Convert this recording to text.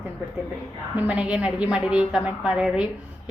ತಿಂದ್ಬಿಡ್ತೀನಿ ರೀ. ನಿಮ್ಮ ಮನೆಗೆ ಏನು ಅಡುಗೆ ಮಾಡಿರಿ, ಕಮೆಂಟ್ ಮಾಡಿರಿ.